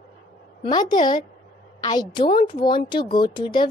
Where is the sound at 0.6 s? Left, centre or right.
Centre.